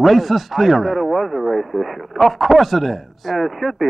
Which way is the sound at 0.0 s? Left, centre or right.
Centre.